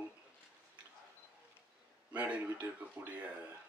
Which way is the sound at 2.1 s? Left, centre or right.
Centre.